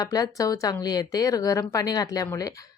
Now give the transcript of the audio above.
आपल्या चव चांगली येते गरम पाणी घातल्यामुळे.